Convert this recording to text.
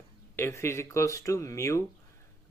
F is equals to mu.